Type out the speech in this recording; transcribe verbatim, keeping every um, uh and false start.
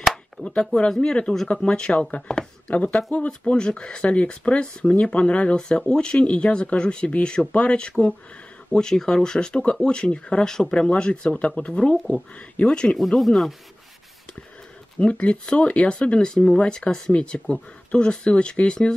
Вот такой размер, это уже как мочалка. А вот такой вот спонжик с Алиэкспресс мне понравился очень. И я закажу себе еще парочку. Очень хорошая штука. Очень хорошо прям ложится вот так вот в руку. И очень удобно мыть лицо и особенно смывать косметику. Тоже ссылочка есть внизу.